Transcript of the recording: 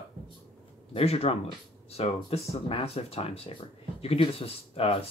There's your drum loop. So this is a massive time saver. You can do this with